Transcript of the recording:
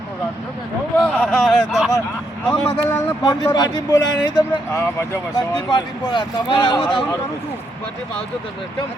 રાખજો કે હા, તમારે મગનલાલને ફોન કરું. બધી પાર્ટી બોલાય નહીં તમને? હા, મજા. બધી પાર્ટી બોલાય. તમારે આવો તો કરું છું. પાર્ટીમાં આવજો તમે. કેમ?